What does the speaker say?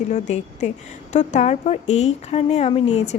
দেখতে। তো তারপর এইখানে আমি নিয়েছিলাম।